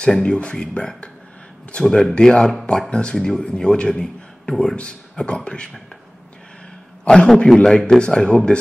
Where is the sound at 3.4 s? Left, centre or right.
Centre.